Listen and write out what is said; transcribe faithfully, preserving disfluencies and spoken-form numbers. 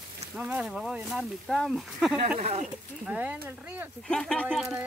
No me hace favor de llenar mi tambo. En el río, si quieres, lo voy a llenar.